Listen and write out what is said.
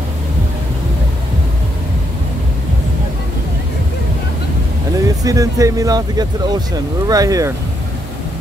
And as you see, it didn't take me long to get to the ocean. We're right here.